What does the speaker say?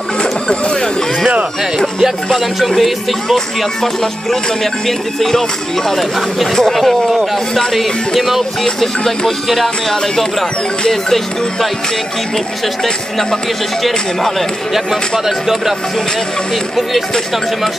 Zmiana! Ej, jak wpadam ciągle jesteś boski, a twarz masz brudną jak pięty Cejrowski, ale kiedy wpadasz, dobra, stary, nie ma opcji, jesteś tutaj pościerany, ale dobra, jesteś tutaj cienki, bo piszesz teksty na papierze ściernym, ale jak mam wpadać, dobra, w sumie, i mówiłeś coś tam, że masz